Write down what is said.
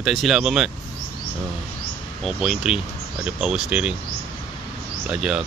Tak silap Abang Mat. 4.3 ada power steering. Belajar.